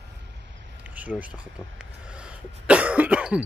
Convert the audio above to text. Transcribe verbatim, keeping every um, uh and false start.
Хушрӯ худтон.